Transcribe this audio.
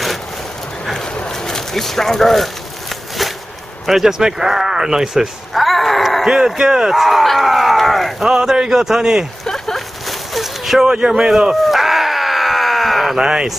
He's stronger. All right, just make noises. Good, good. Oh, there you go, Tony. Show what you're made of. Oh, nice.